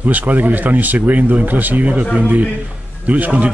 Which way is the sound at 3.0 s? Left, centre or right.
Right.